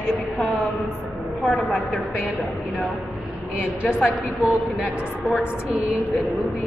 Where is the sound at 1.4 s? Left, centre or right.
Centre.